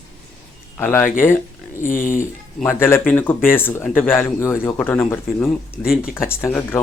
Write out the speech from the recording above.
అలాగే ఈ మధ్యలో పిన్కు బేస్ అంటే వాల్యూమ్, ఇది 1వ నెంబర్ పిన్ను, దీనికి ఖచ్చితంగా గ్రౌండ్.